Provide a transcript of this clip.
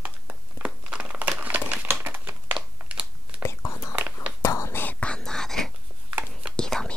で、この透明感のある色味。